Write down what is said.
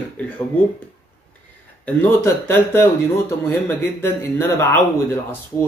الحبوب. النقطة الثالثة ودي نقطة مهمة جدا، ان أنا بعود العصفور.